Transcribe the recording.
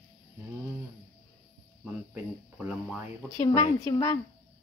มันเป็นผลไม้รส ชิมบ้าง ชิมบ้าง